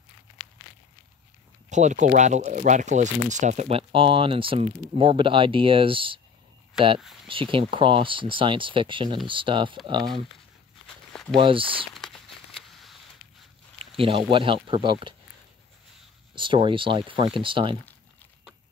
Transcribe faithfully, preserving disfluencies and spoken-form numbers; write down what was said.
Political radical, radicalism and stuff that went on, and some morbid ideas that she came across in science fiction and stuff, um, was, you know, what helped provoked stories like Frankenstein.